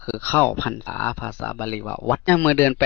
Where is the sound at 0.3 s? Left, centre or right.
Left.